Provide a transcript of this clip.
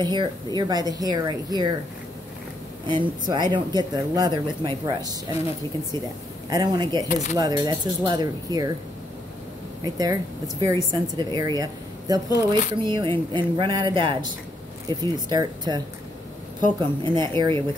The ear by the hair right here, and so I don't get the leather with my brush. I don't know if you can see that. I don't want to get his leather. That's his leather here, right there. That's a very sensitive area. They'll pull away from you and run out of Dodge if you start to poke them in that area with